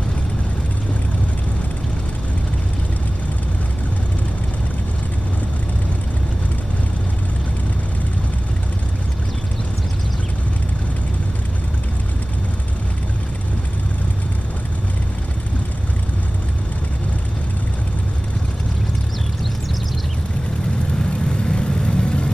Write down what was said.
(no speech)